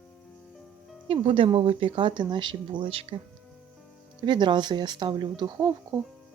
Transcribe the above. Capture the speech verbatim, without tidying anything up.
І будемо випікати наші булочки. Відразу я ставлю в духовку.